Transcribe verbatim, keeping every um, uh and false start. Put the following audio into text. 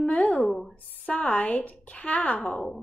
Moo, sighed cow.